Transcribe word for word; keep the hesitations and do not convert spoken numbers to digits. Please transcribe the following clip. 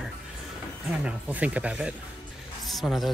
I don't know. We'll think about it. This is one of those.